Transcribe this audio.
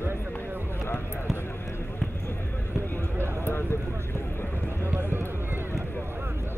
Uzaze ku kibuga.